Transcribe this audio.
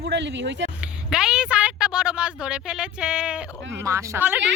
Guys, আরেকটা বড় মাছ ধরে ফেলেছে। মাশাআল্লাহ।